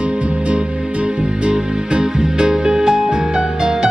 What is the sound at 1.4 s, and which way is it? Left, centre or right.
Music, right.